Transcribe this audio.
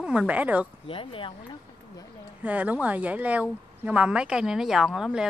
Mình bẻ được. Dễ leo nó dễ leo. Đúng rồi, dễ leo. Nhưng mà mấy cây này nó giòn lắm, leo.